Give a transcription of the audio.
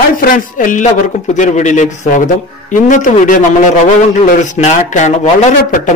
Hi friends, എല്ലാവർക്കും പുതിയൊരു വീഡിയോയിലേക്ക് സ്വാഗതം. ഇന്നത്തെ വീഡിയോ നമ്മൾ റവ കൊണ്ടുള്ള ഒരു സ്നാക്കാണ്. വളരെ പെട്ടെന്ന്.